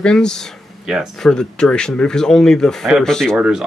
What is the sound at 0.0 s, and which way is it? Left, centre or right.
Speech, centre.